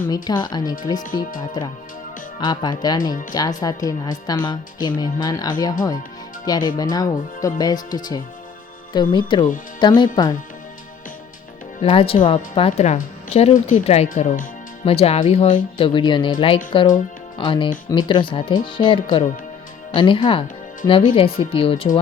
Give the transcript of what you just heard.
મીઠા અને ક્રિસ્પી પાતરા. આ પાતરાને ચા સાથે નાસ્તામાં કે મહેમાન આવ્યા હોય ત્યારે બનાવો તો બેસ્ટ છે. તો મિત્રો, તમે પણ લાજવાબ પાતરા જરૂરથી ટ્રાય કરો. મજા આવી હોય તો વિડીયોને લાઈક કરો અને મિત્રો સાથે શેર કરો અને હા, નવી રેસીપીઓ જોવા.